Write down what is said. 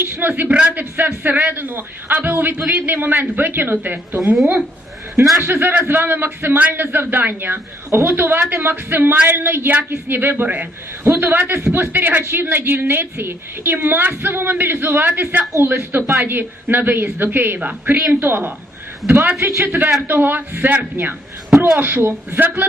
Зібрати все всередину, аби у відповідний момент викинути. Тому наше зараз з вами максимальне завдання – готувати максимально якісні вибори, готувати спостерігачів на дільниці і масово мобілізуватися у листопаді на виїзд до Києва. Крім того, 24 серпня прошу закликати.